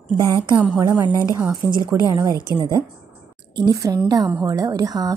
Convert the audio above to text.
Back arm hole 1.5 ഇഞ്ചിൽ കൂടിയാണ് വരയ്ക്കുന്നത്. ഇനി front arm hole ഒരു ഹാഫ്